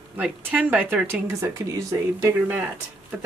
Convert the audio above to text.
Like 10 by 13 because I could use a bigger mat. But